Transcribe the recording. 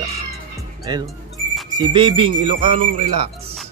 Ayun, oh. Si Babing Ilocanong Relax.